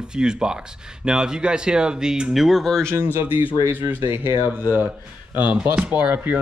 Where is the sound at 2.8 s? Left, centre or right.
Right.